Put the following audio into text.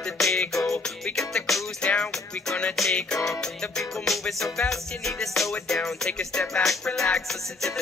The day go. We got the cruise now, we gonna take off. The people moving so fast, you need to slow it down. Take a step back, relax, listen to the